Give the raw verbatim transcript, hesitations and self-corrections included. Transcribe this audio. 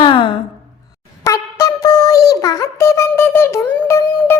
பட்டம் போய் வாத்து வந்தது டும் டும்.